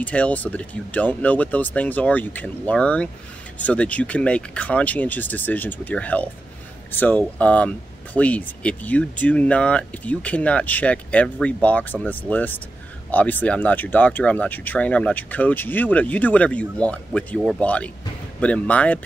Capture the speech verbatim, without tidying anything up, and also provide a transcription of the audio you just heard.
Details so that if you don't know what those things are, you can learn so that you can make conscientious decisions with your health. So um, please, if you do not, if you cannot check every box on this list, obviously I'm not your doctor, I'm not your trainer, I'm not your coach. You, you do whatever you want with your body. But in my opinion,